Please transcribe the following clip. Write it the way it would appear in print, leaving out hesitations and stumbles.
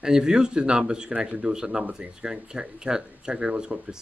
And if you use these numbers, you can actually do some number of things. You can calculate what's called.